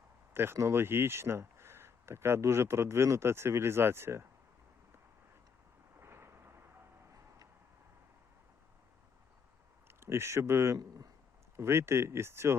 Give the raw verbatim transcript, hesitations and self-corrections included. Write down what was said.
Технологічна, така дуже продвинута цивілізація. І щоб вийти із цього